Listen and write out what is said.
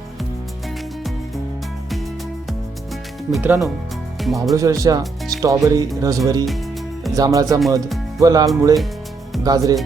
मित्रांनो, महाबळेश्वरच्या स्ट्रॉबेरी, रसभरी, जांभळाचा मध व लाल मुळे, गाजरे.